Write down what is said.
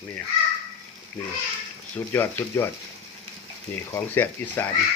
นี่ นี่ สุดยอด สุดยอด นี่ของแซ่บอีสาน